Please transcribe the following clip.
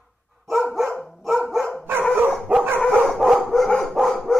(no speech)